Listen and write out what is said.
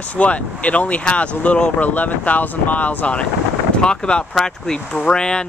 Guess what? It only has a little over 11,000 miles on it. Talk about practically brand